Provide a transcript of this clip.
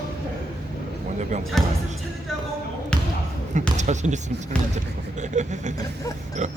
원엽이 형 자신 있으면 챌린지하고. 자신 있으면 챌린지하고.